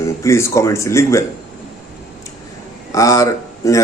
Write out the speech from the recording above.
Please কমেন্টসে লিখবেন। আর